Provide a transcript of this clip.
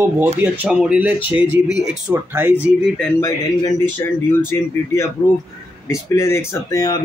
बहुत ही अच्छा मॉडल है, 6 GB 128 GB, 10 by 10 condition, dual SIM, PT approve, display देख सकते हैं आप।